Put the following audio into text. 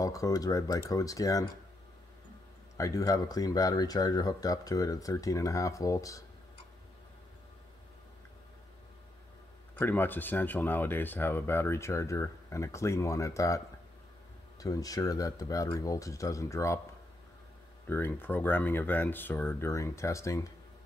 All codes read by CodeScan. I do have a clean battery charger hooked up to it at 13.5 volts. Pretty much essential nowadays to have a battery charger, and a clean one at that, to ensure that the battery voltage doesn't drop during programming events or during testing.